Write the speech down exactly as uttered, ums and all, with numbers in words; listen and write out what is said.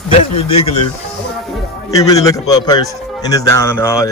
That's ridiculous. He really looking for a purse, and it's down under all.